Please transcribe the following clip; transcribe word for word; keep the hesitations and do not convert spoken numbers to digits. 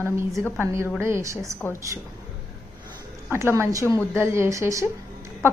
మనం ఈజీగా పన్నీర్ కూడా వేసేసుకోవచ్చు. అట్లా మంచిగా ముద్దలు చేసేసి.